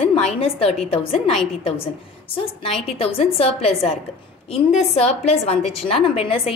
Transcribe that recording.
Minus 30,000, 90,000. So 90,000 சர்ப்ளஸாக இருக்குது. இந்த surplus வந்துச்சுன்னா நம்ம என்ன செய்வோம்?